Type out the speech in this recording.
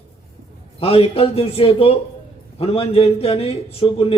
हा एकाच दिवशी येतो, हनुमान जयंती आणि शिवपुण्य.